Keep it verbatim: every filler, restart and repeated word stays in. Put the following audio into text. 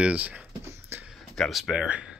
Is got a spare.